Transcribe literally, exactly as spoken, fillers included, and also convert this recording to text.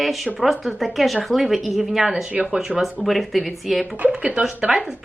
Що просто таке жахливе і гівняне, що я хочу вас уберегти від цієї покупки. Тож давайте.